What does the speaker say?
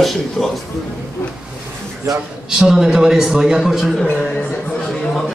Перший тост. Шановне товариство, я хочу.